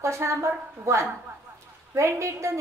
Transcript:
Question number 1. When did the